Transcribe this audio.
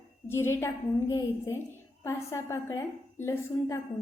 जिरे टाकून घ्यायचे, 5-6 पाकळ्या लसूण टाकून.